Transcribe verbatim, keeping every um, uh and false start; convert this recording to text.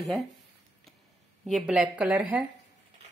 है। ये black colour है।